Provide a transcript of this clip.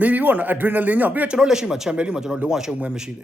Maybe ပေါ့နော် adrenaline ကြောင့်ပြီးတော့ကျွန်တော်လက်ရှိမှာ Champions League မှာကျွန်တော်လုံးဝရှုံးပွဲမရှိသေး။